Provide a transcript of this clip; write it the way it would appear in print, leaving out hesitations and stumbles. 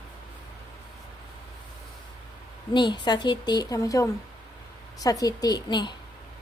นี่สถิติท่านผู้ชม สถิตินี่